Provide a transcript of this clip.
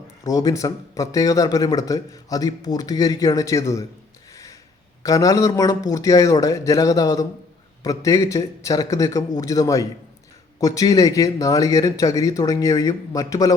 Robinson പ്രത്യേക താൽപ്പര്യമെടുത്ത് അത് പൂർത്തീകരിക്കുകയാണ് ചെയ്തത്. കനാൽ നിർമ്മാണം പൂർത്തിയായതോടെ ജലഗതാഗതം, പ്രത്യേകിച്ച് ചരക്ക് നീക്കം ഊർജിതമായി. കൊച്ചിയിലേക്ക് നാളികേരം, ചകിരി തുടങ്ങിയവയും മറ്റു പല